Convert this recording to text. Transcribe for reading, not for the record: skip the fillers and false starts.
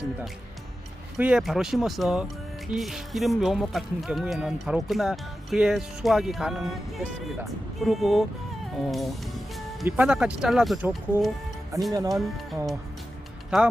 그에 바로 심어서 이런 묘목 같은 경우에는 바로 그날 그의 수확이 가능했습니다. 그리고 밑바닥까지 잘라도 좋고 아니면은 다음.